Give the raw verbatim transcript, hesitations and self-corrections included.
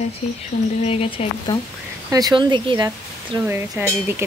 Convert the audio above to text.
সন্ধে হয়ে গেছে একদম, মানে সন্ধে কি রাত্র হয়ে গেছে। আর এদিকে।